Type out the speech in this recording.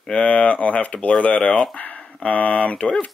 Yeah, I'll have to blur that out. Do I have